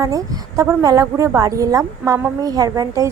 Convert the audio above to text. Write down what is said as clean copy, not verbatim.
তারপর মেলা ঘুরে বাড়ি এলাম। মামাম এই হেয়ার ব্যান্ডটাই।